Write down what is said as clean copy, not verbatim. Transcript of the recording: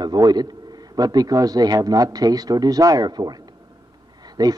Avoid it, but because they have not taste or desire for it. They